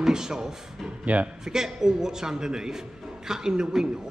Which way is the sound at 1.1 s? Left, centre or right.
Right.